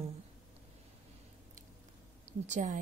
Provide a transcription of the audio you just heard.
जाए।